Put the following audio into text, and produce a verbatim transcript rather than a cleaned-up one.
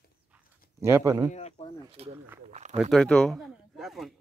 Nga pa, no? Ito, ito.